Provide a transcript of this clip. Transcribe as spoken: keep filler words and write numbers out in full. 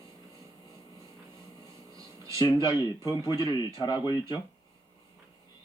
심장이 펌프질을 잘하고 있죠?